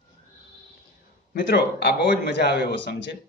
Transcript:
મિત્રો, આ બહુ જ મજા આવે એવો સમ છે.